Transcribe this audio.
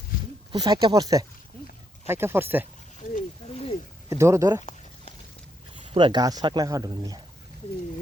ফাইকা পড়ছে, ফাইকা পড়ছে। ধরো ধরো, পুরা গাছ ফাঁক না খাওয়া নিয়ে।